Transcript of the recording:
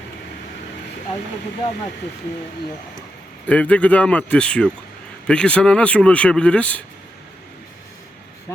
Evde gıda maddesi yok. Evde gıda maddesi yok. Peki sana nasıl ulaşabiliriz?